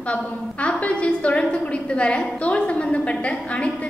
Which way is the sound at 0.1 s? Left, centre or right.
Left.